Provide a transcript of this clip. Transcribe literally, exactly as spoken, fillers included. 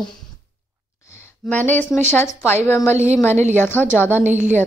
मैंने इसमें शायद five M L ही मैंने लिया था, ज़्यादा नहीं लिया।